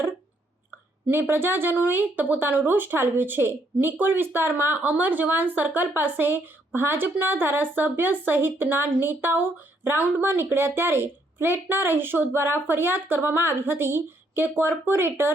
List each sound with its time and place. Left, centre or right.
1.1 s a woman's voice: right